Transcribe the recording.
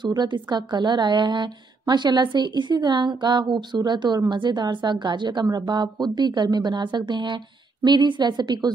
खूबसूरत इसका कलर आया है माशाल्लाह से। इसी तरह का खूबसूरत और मज़ेदार सा गाजर का मुरब्बा आप खुद भी घर में बना सकते हैं। मेरी इस रेसिपी को।